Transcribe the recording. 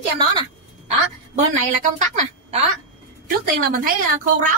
Cho em nó nè. Đó, bên này là công tắc nè. Đó. Trước tiên là mình thấy khô ráo.